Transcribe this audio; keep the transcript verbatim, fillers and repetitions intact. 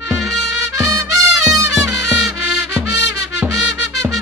(no speech)